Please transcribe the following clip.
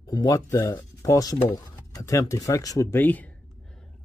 On what the possible attempt to fix would be.